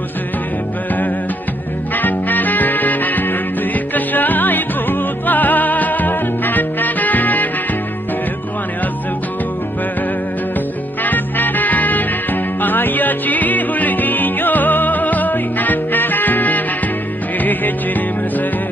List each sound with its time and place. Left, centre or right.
2.0 s music: left
11.1 s music: left